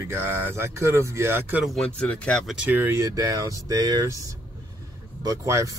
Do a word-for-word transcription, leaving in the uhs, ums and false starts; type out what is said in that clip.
Guys, I could have, yeah, I could have went to the cafeteria downstairs, but quite